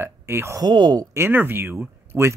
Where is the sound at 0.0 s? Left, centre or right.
Right.